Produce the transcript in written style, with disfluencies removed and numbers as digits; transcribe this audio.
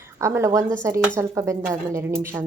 ಆಮೇಲೆ ಒಂದು ಸರಿ ಸ್ವಲ್ಪ ಬೆಂದಾದಮೇಲೆ 2 ನಿಮಿಷ.